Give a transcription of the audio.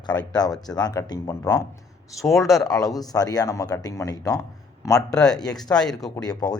கரெக்டாக வச்சு தான் கட்டிங் பண்ணுறோம். ஷோல்டர் அளவு சரியாக நம்ம கட்டிங் பண்ணிக்கிட்டோம். மற்ற எக்ஸ்ட்ரா இருக்கக்கூடிய பகுதி.